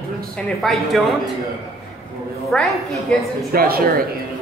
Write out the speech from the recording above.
And if I don't, Frankie gets in trouble. Gotta share it.